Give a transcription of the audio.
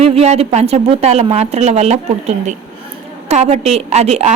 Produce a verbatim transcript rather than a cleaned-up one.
వ్యాధి పంచభూతాల మాత్రల వల్ల పుడుతుంది కాబట్టి అది.